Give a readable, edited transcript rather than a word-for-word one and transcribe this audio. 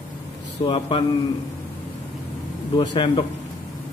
Suapan 2 sendok.